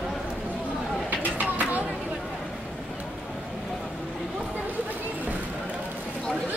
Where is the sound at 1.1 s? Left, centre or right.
Right.